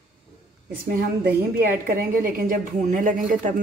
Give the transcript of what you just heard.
इसमें हम दही भी ऐड करेंगे, लेकिन जब भूनने लगेंगे तब।